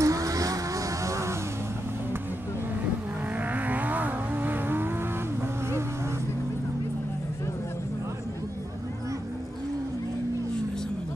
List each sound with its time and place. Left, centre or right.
0.0 s vehicle: right
3.5 s vehicle: right